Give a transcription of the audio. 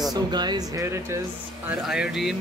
So guys, here it is, our iodine.